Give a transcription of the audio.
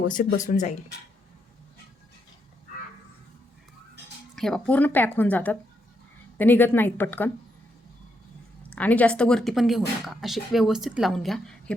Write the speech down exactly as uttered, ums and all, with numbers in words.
व्यवस्थित बसून जाईल. हे बघा, पूर्ण पॅक होऊन जातात, ते निघत नाहीत पटकन. आणि जास्त वरती पण घेऊ नका, अशी व्यवस्थित लावून घ्या. हे.